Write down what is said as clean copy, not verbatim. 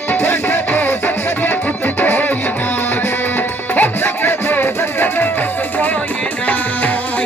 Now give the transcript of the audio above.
جنهن کي دوزخ جو کٽڪو ئي ناهي، جنهن کي دوزخ جو کٽڪو ئي ناهي.